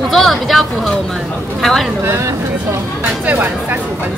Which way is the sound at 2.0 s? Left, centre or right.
Right.